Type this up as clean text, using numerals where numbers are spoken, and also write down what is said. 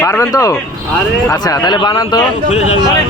পারবেন তো? আচ্ছা, তাহলে বানান তো।